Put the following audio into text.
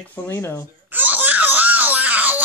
Foligno.